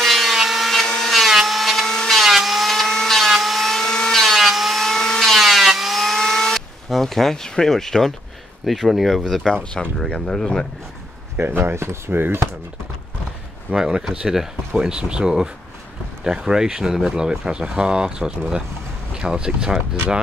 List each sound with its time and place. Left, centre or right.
0.0 s wood: centre
0.8 s wood: centre
4.2 s wood: centre
4.8 s a sound: centre
6.9 s speech: centre
11.3 s speech: right
12.1 s speech: right
13.7 s speech: centre